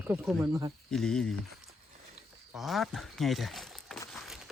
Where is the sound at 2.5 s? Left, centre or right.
Centre.